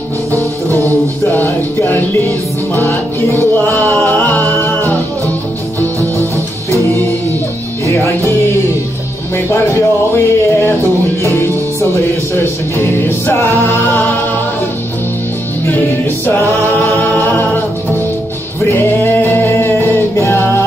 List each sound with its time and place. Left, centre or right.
0.7 s music: left
5.9 s music: right
7.8 s music: left
9.5 s speech: left
13.7 s music: left
18.6 s music: left